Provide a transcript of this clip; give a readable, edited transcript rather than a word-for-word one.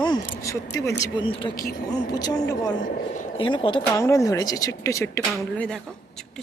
সত্যি বলছি বন্ধুরা, কি গরম, প্রচণ্ড গরম। এখানে কত কাঁকরোল ধরেছে, ছোট্ট ছোট্ট কাঁকরোল, দেখো ছোট্ট।